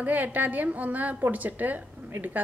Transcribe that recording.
അത് ഏറ്റവും ആദ്യം ഒന്ന് പൊടിച്ചിട്ട് എടുക്കുക.